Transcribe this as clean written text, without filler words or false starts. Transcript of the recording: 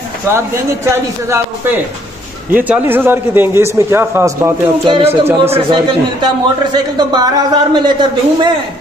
तो आप देंगे 40,000 रुपए। ये 40,000 की देंगे, इसमें क्या खास बात है? आप 40,000 की मिलता है, मोटरसाइकिल तो 12,000 में लेकर दूं मैं।